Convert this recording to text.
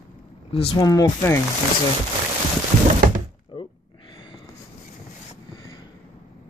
There's one more thing. There's a... Oh.